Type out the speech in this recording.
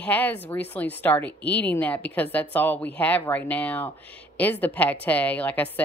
Has recently started eating that because that's all we have right now is the pate. Like I said,